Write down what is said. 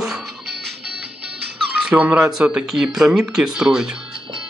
Если вам нравятся такие пирамидки строить.